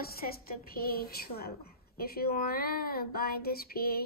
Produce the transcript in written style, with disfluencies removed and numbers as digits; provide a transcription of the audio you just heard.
Let's test the pH level. If you want to buy this pH